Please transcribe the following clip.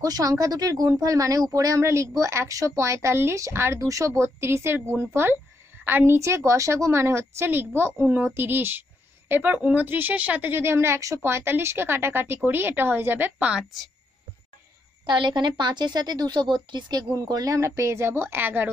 সংখ্যা দুটির গুণফল মানে উপরে আমরা লিখব 145 আর 232-এর গুণফল, আর নিচে গসাগু মানে হচ্ছে লিখব 29। এরপর 29-এর সাথে যদি আমরা 145কে কাটাকাটি করি এটা হয়ে যাবে 5। তাহলে এখানে 5-এর সাথে 232কে গুণ করলে আমরা পেয়ে যাব 11।